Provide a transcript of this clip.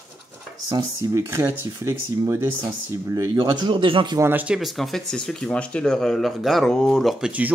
Sensible, créatif, flexible, modeste, sensible. Il y aura toujours des gens qui vont en acheter parce qu'en fait, c'est ceux qui vont acheter leur garrot, leur petit.